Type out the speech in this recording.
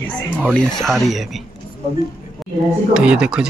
Audience आ रही है अभी। तो ये देखो जी।